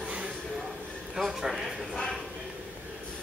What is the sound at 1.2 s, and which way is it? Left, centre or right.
A man's voice, centre.